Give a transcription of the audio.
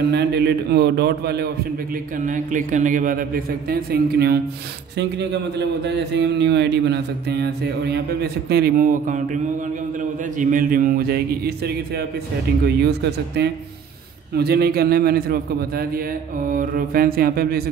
करना है, डिलीट वो डॉट वाले ऑप्शन पे क्लिक करना है। क्लिक करने के बाद आप देख सकते हैं sink new. Sink new का मतलब होता है जैसे हम न्यू आईडी बना सकते हैं यहाँ से। और यहाँ पे देख सकते हैं remove account. Remove account का मतलब होता है जीमेल रिमूव हो जाएगी। इस तरीके से आप इस सेटिंग को यूज़ कर सकते हैं। मुझे नहीं करना है, मैंने सिर्फ आपको बता दिया है। और फ्रेंड्स यहाँ पे आप देख सकते